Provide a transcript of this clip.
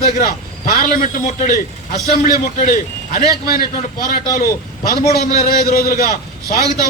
దగ్గర పార్లమెంటు ముట్టడి, అసెంబ్లీ ముట్టడి, అనేకమైనటువంటి పోరాటాలు 1325 రోజులుగా సాగుతూ.